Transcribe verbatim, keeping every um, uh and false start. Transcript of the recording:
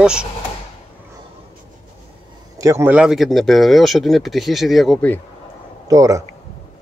Και έχουμε λάβει και την επιβεβαίωση ότι είναι επιτυχής η διακοπή. Τώρα.